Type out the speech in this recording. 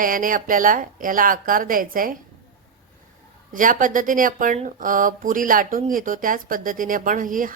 याने आपल्याला याला आकार द्यायचा आहे. ज्या पद्धतीने आपण पुरी लाटून घेतो त्याच पद्धतीने आपण ही.